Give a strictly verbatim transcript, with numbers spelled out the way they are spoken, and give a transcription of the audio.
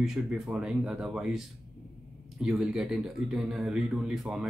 You should be following, otherwise you will get it in a read-only format.